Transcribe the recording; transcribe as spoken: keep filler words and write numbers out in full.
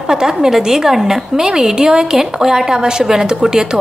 පතක් මිලදී ගන්න. මේ වීඩියෝ එකෙන් ඔයාට අවශ්‍ය වෙළඳ කුටිය.